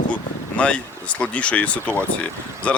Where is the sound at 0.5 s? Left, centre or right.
Centre.